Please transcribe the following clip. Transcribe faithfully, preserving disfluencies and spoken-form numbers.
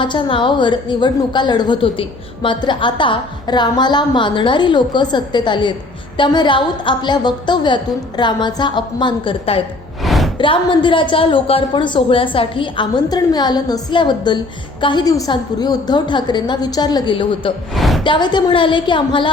रामाच्या नावावर निवडणुका लढवत होती. मात्र आता रामाला मानणारी लोक सत्तेत आली आहेत. त्यामुळे राऊत आपल्या वक्तव्यातून रामाचा अपमान करतायत. राम मंदिराच्या लोकार्पण सोहळ्यासाठी आमंत्रण मिळालं नसल्याबद्दल काही दिवसांपूर्वी उद्धव ठाकरेंना विचारलं गेलं होतं. त्यावेळी ते म्हणाले की आम्हाला.